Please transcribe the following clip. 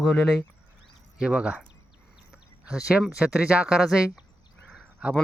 उगवलेलं आहे. हे बघा, असं सेम छत्रीच्या आकाराचं आहे. आपण.